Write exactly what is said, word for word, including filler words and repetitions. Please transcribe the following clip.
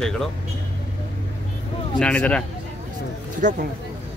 ನಾನಿದಾರ.